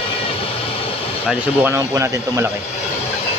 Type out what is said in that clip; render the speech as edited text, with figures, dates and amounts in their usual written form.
Bali, subukan naman po natin ito malaki.